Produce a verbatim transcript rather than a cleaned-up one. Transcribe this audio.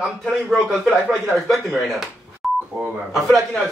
I'm telling you, bro, because I feel like, I feel like you're not respecting me right now. All that, I feel like you're not.